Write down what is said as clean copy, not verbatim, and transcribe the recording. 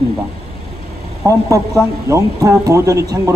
헌법상 영토 보전의 책무를.